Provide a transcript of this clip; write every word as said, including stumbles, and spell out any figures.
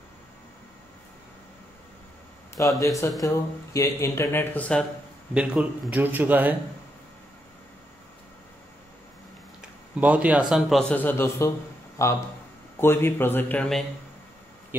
तो आप देख सकते हो ये इंटरनेट के साथ बिल्कुल जुड़ चुका है। बहुत ही आसान प्रोसेस है दोस्तों। आप कोई भी प्रोजेक्टर में।